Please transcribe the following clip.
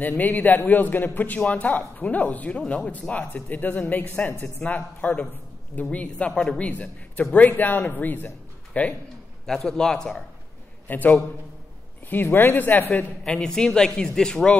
Then maybe that wheel is going to put you on top. Who knows? You don't know. It's lots. It doesn't make sense. It's not part of it's not part of reason. It's a breakdown of reason. Okay? That's what lots are. And so he's wearing this ephod, and it seems like he's disrobed.